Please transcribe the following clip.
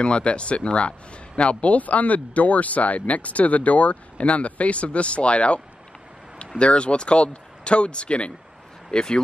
Let that sit and rot. Now, both on the door side, next to the door, and on the face of this slide out, there is what's called toadskinning. If you